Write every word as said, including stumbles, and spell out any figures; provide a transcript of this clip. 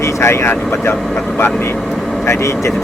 ที่ใช้งานอยู่ปัจจุบันนี้ใช้ที่